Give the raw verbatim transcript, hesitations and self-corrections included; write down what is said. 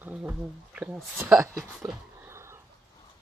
Красавица.